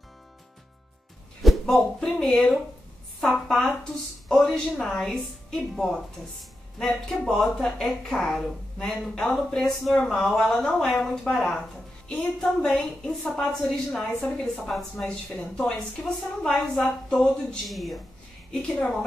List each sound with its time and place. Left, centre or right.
1.4 s speech: centre
12.1 s speech: centre
12.6 s speech: centre